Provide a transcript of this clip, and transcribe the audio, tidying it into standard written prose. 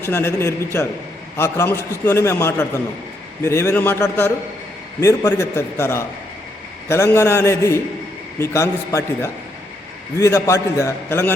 అనేది నేర్పించారు. ఆ క్రమశిక్షణతోనే మేము మాట్లాడుతున్నాం. మీరు ఏమైనా మాట్లాడతారు, మీరు పరిగెత్తారా? తెలంగాణ అనేది మీ కాంగ్రెస్ పార్టీదా, వివిధ పార్టీదా? తెలంగాణ.